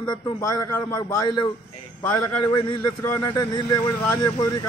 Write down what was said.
బావిల కాడ మాకు బావి లేవు. బావిల కాడ పోయి నీళ్ళు తెచ్చుకోవాలంటే నీళ్ళు లేవు, రానియపోదు.